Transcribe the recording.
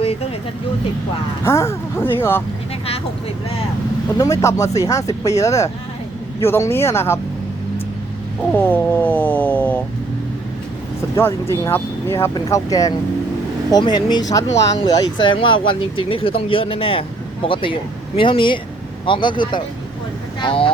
ตั้งแต่ฉันอายุ10กว่า ฮะจริงเหรอ นี่นะคะ60แล้ว ผมนึกไม่ต่ำกว่า40-50 ปีแล้วเนี่ย ใช่ อยู่ตรงนี้อะนะครับ โอ้โหสุดยอดจริง ๆ ครับ นี่ครับเป็นข้าวแกง ผมเห็นมีชั้นวางเหลืออีกแสดงว่าวันจริง ๆ นี่คือต้องเยอะแน่ๆ ปกติมีเท่านี้อ๋อก็คือแต่ คนพระเจ้า อ๋อ